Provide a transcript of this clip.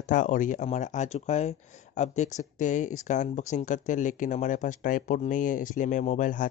था और ये हमारा आ चुका है। आप देख सकते हैं इसका अनबॉक्सिंग करते हैं, लेकिन हमारे पास ट्राइपॉड नहीं है, इसलिए मैं मोबाइल हाथ।